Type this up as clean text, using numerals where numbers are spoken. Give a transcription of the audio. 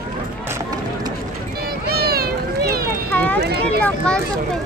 الحياة كله قصف.